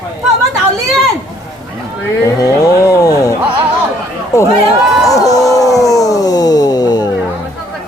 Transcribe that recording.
我们岛链。โอ้โห โอ้โห โอ้โห。